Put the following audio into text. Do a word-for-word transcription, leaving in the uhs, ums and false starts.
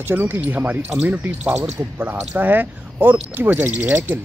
चलूँ कि ये हमारी इम्यूनिटी पावर को बढ़ाता है और की वजह यह है कि।